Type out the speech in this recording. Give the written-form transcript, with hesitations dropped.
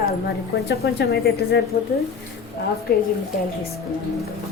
మరి కొంచెం కొంచెం అయితే ఎట్లా సరిపోతుంది? హాఫ్ కేజీ ఉల్లిపాయలు తీసుకున్నాను.